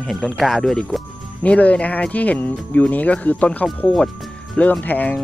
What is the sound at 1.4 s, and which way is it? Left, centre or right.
Speech, left.